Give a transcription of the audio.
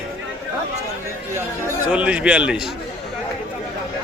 40-42।